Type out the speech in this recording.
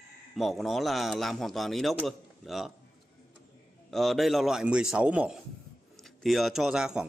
Mỏ của nó là làm hoàn toàn inox luôn. Đó. Đây là loại 16 mỏ. Thì cho ra khoảng.